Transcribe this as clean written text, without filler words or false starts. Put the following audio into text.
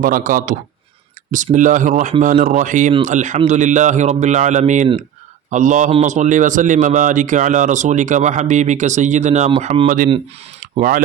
വബറകാതുഹു. ബിസ്മില്ലാഹിർ റഹ്മാനിർ റഹീം. അൽഹംദുലില്ലാഹി റബ്ബിൽ ആലമീൻ. അല്ലാഹുമ്മ സ്വല്ലി വസല്ലിം വബാരിക് അലാ റസൂലിക വഹബീബിക സയ്യിദിനാ മുഹമ്മദിൻ വഅലാ.